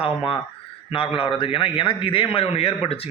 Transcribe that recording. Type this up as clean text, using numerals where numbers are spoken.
ஆகுமா நார்மலாக வர்றதுக்கு? ஏன்னா எனக்கு இதே மாதிரி ஒன்று ஏற்பட்டுச்சு.